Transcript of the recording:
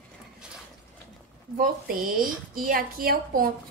Voltei e aqui é o ponto.